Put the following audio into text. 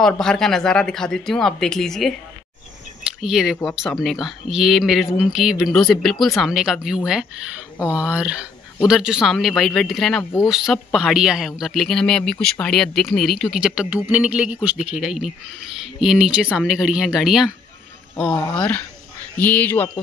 और बाहर का नज़ारा दिखा देती हूँ, आप देख लीजिए। ये देखो आप सामने का, ये मेरे रूम की विंडो से बिल्कुल सामने का व्यू है। और उधर जो सामने वाइट वाइट दिख रहा है ना, वो सब पहाड़ियाँ हैं उधर, लेकिन हमें अभी कुछ पहाड़ियाँ दिख नहीं रही क्योंकि जब तक धूप नहीं निकलेगी कुछ दिखेगा ही नहीं। ये नीचे सामने खड़ी हैं गाड़ियाँ, और ये जो आपको